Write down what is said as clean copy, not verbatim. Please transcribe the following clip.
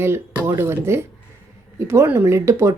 மேல் ஓடு வந்து இப்போது நம்ம லிட்டு போட்டு.